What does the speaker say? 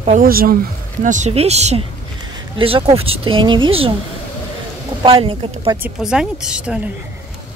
Положим наши вещи. Лежаков что-то я не вижу. Купальник это по типу занят, что ли?